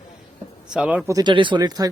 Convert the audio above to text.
Salwar প্রতিটারই solid থাকবে।